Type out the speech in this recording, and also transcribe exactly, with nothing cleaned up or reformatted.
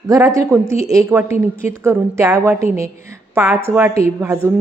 घरातील कोणतीही एक वाटी निश्चित करून त्या वाटीने पाच वाटी भाजून.